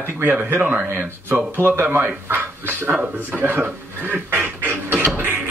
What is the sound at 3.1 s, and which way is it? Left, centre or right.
Speech, right.